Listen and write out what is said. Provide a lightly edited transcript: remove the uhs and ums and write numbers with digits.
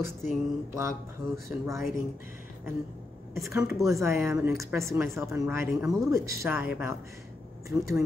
Posting blog posts and writing, and as comfortable as I am in expressing myself in writing, I'm a little bit shy about doing